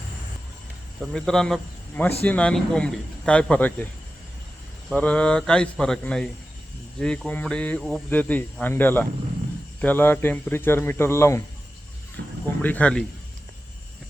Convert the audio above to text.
तर मित्रांनो, मशीन आणि कोंबडी काय फरक आहे? तर काहीच फरक नाही. जी कोंबडी ऊब देते अंड्याला, त्याला टेम्परेचर मीटर लावून कोंबडी खाली.